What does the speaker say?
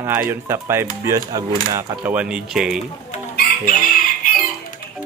Ngayon sa 5 years ago na katawan ni Jay. Ayan.